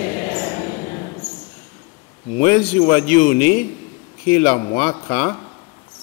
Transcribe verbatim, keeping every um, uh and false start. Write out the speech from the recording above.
Mwezi wa Juni kila mwaka.